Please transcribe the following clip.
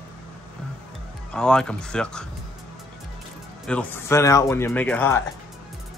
I like them thick. It'll thin out when you make it hot.